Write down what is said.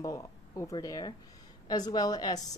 over there, as well as